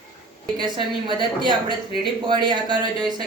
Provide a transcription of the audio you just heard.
એપ્લિકેશનની મદદથી આપણે 3D 4D આકારો જોઈ શકીએ.